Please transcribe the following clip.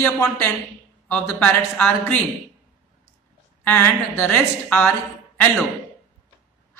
Upon 10 of the parrots are green and the rest are yellow.